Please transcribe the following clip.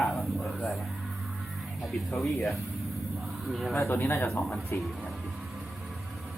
อะไรวะ arbitrary อ่ะ มีอะไร ไม่ตัวนี้น่าจะ2,400นะพี่